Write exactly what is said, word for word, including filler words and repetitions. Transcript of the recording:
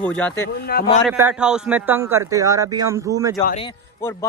हो जाते, हमारे पेट हाउस में तंग करते यार। अभी हम जू में जा रहे हैं और।